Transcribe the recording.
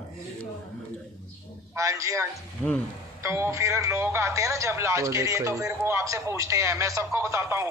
हाँ जी, हाँ जी। तो फिर लोग आते हैं ना जब इलाज के लिए, तो फिर वो आपसे पूछते हैं, मैं सबको बताता हूँ।